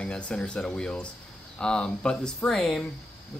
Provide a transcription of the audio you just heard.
That center set of wheels. But this frame,